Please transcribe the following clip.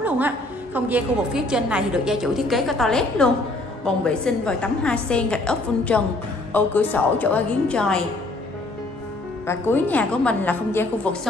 Luôn á. Không gian khu vực phía trên này thì được gia chủ thiết kế có toilet luôn, bồn vệ sinh, vòi tắm hoa sen, gạch ốp phun trần, ô cửa sổ, chỗ ra giếng trời. Và cuối nhà của mình là không gian khu vực sân.